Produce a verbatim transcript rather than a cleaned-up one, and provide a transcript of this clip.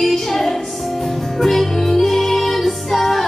Written in the stars.